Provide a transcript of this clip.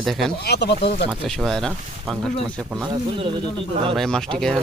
দেখেন মাছ চাষি ভাইয়েরা, পাঙ্গাস মাছের পোনা। আমরা এই মাছটিকে।